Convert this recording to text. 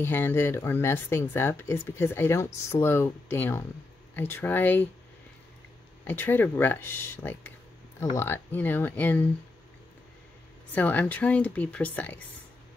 Handed or mess things up is because I don't slow down. I try to rush like a lot, you know, and so I'm trying to be precise.